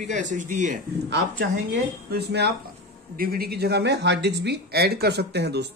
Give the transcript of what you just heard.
का SSD है। आप चाहेंगे तो इसमें आप DVD की जगह में हार्ड डिस्क भी ऐड कर सकते हैं दोस्तों।